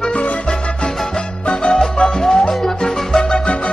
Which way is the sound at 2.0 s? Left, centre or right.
Centre.